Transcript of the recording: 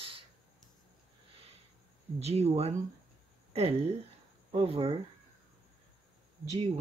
G1L over G1.